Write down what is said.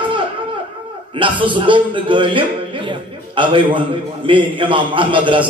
نفس گوٚو نہٕ غٲلب۔ اوے ووٚن میٲنۍ امام احمد رضا۔